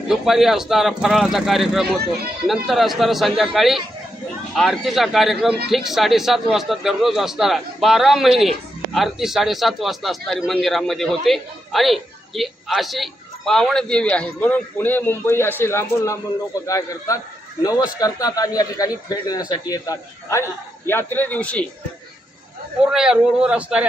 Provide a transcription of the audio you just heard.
दुपारी असणारा फराळाचा कार्यक्रम होतो. नंतर असणारा संध्याकाळी आरतीचा कार्यक्रम ठीक 7:30 वाजता दररोज असणारा 12 महिने आरती 7:30 वाजता असणारी मंदिरामध्ये होते. आणि ही अशी पावन देवी आहे, म्हणून पुणे, मुंबई असे लांबून लांबून लोक काय करतात, नवस करतात आणि या ठिकाणी फेडण्यासाठी येतात. आणि यात्रे दिवशी पूर्ण या रोडवर असणाऱ्या.